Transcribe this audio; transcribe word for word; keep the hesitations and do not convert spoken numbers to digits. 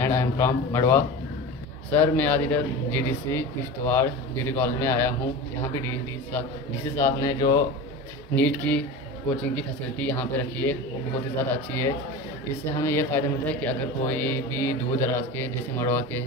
And I am from Madwa. Sir, मैं आज इधर G D C Kishtwar degree college में आया हूँ। यहाँ पे D D D C साहब ने जो नीट की कोचिंग की फैसिलिटी यहाँ पे रखी है, वो बहुत ही ज़्यादा अच्छी है। इससे हमें ये फ़ायदा मिलता है कि अगर कोई भी दूर दराज के, जैसे मड़वा के।